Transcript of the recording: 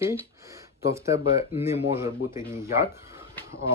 То в тебе не може бути ніяк.